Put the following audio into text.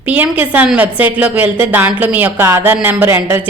PM Kisan వెబ్సైట్లోకి వెళ్తే దాంట్లో మీ యొక్క ఆధార్ నెంబర్ ఎంటర్.